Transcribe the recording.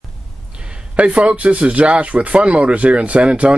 Hey folks, this is Josh with Fun Motors here in San Antonio.